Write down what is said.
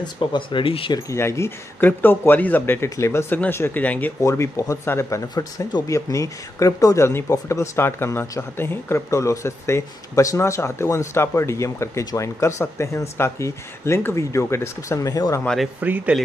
Purpose ready share की जाएगी, crypto queries updated level signal share किए जाएंगे और भी बहुत सारे बेनिफिट्स हैं। जो भी अपनी crypto journey profitable start करना चाहते हैं, क्रिप्टो लॉसेस से बचना चाहते हो, इंस्टा पर डीएम करके ज्वाइन कर सकते हैं। इंस्टा की लिंक वीडियो के डिस्क्रिप्शन में है और हमारे फ्री।